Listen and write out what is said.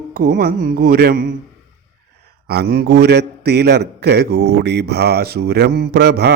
അങ്കുരം അങ്കുരത്തിലർക്കകോടി ഭാസുരം.